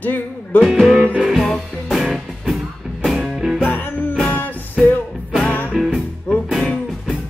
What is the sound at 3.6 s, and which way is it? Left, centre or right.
Music, left.